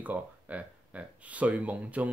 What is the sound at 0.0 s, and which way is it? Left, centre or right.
Speech, right.